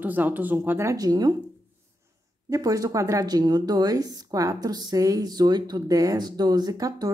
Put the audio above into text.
Pontos altos, um quadradinho. Depois do quadradinho, 2, 4, 6, 8, 10, 12, 14.